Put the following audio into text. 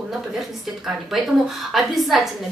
на поверхности ткани. Поэтому обязательно